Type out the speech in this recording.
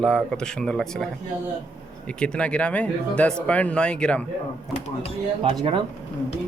কত সুন্দর লাগছে দেখেন। ये कितना ग्राम है? 10.9 ग्राम। 5 গ্রাম।